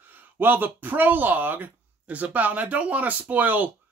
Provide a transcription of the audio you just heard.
Well, the prologue is about, and I don't want to spoil